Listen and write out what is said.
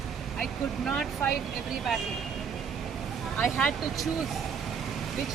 I could not fight every battle. I had to choose which.